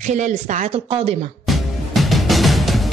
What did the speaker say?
خلال الساعات القادمة.